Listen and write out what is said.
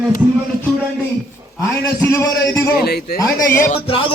సిలువను చూడండి. ఆయన సిలువలో ఇదిగో ఆయన ఏ త్రాగు.